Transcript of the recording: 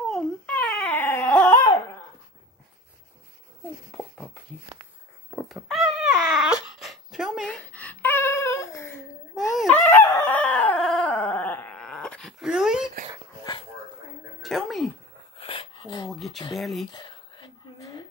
Oh, poor puppy. Poor puppy. Tell me. What? Really? Tell me. Oh, get your belly.